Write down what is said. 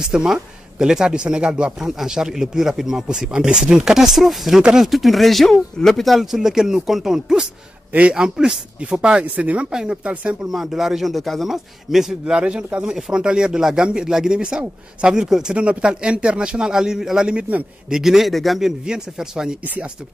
Justement, que l'État du Sénégal doit prendre en charge le plus rapidement possible. Mais c'est une catastrophe, toute une région. L'hôpital sur lequel nous comptons tous. Et en plus, il faut pas, ce n'est même pas un hôpital simplement de la région de Casamance, mais la région de Casamance est frontalière de la Gambie et de la Guinée-Bissau. Ça veut dire que c'est un hôpital international à la limite même. Des Guinéens et des Gambiens viennent se faire soigner ici à cet hôpital.